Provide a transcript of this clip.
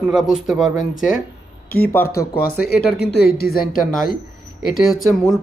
আপনারা বুঝতে পারবেন যে কি পার্থক্য আছে। এটার কিন্তু এই ডিজাইনটা নাই, এটাই হচ্ছে মূল।